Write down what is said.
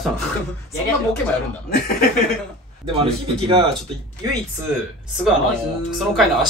そんなボケもやるんだな。でも響がちょっと唯一すごいその回の。